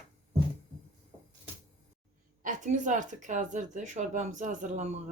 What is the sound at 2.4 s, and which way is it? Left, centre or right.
Speech, right.